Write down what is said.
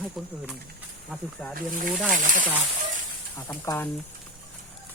ให้คนอื่นมาศึกษาเรียนรู้ได้แล้วก็จะ ทำการ